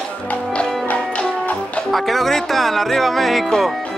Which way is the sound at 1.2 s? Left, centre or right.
Left.